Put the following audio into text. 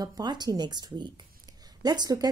A party next week. Let's look at